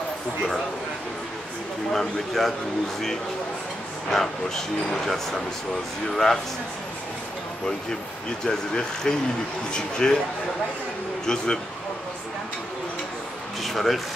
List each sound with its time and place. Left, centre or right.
1.9 s speech: centre
4.1 s speech: centre
8.5 s speech: centre
11.2 s speech: centre
13.6 s speech: centre